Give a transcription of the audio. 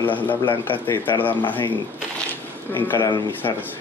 La blanca te tarda más en caramelizarse.